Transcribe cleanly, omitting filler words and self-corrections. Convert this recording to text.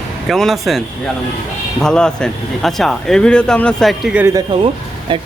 কেমন আছেন? জি, আলহামদুলিল্লাহ। ভালো আছেন? আচ্ছা, এই ভিডিওতে আমরা চারটি গাড়ি দেখাবো।